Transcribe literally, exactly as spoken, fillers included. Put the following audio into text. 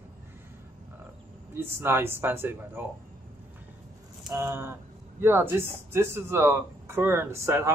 Uh, it's not expensive at all. Uh, yeah, this this is a current setup.